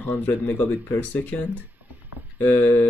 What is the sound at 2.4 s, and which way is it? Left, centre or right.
Speech, left.